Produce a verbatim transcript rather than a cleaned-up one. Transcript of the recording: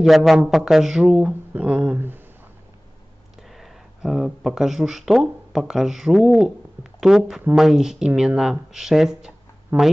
Я вам покажу, э, э, покажу что? Покажу топ моих именно шесть моих.